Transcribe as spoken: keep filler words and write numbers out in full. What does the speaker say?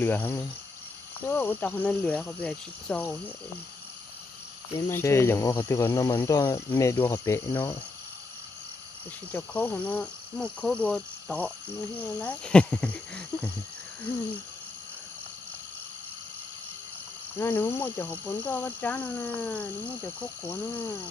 Lửa hắn. Chỗ tao nó lửa họ về chỉ trâu thế mà xeอย่างว่าเขาตีกันน้ำมันก็เมดัวเขาเปะเนาะ 是叫口nó một khẩu đua tọ nó thế đấy. Nó nếu mua cho họ bốn cho cái chán nó nè, nếu mua cho khóc của nó.